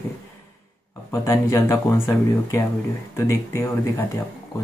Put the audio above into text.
अब पता नहीं चलता कौन सा वीडियो क्या वीडियो है, तो देखते हैं और दिखाते हैं आपको।